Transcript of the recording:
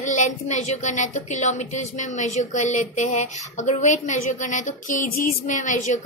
Length major करना है तो किलोमीटर्स में मेजर कर लेते हैं, अगर वेट मेजर करना है तो केजीज में मेजर।